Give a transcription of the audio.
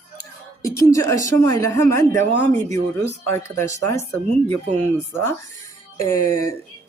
İkinci aşamayla hemen devam ediyoruz arkadaşlar sabun yapımımıza.